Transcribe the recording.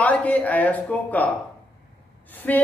के अयस्कों का।